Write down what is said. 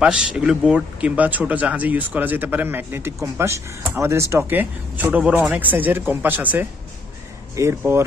Compass, এগুলো boat কিংবা ছোট জাহাজে ইউজ করা যেতে পারে, ম্যাগনেটিক কম্পাস। আমাদের স্টকে ছোট বড় অনেক সাইজের কম্পাস আছে। এরপর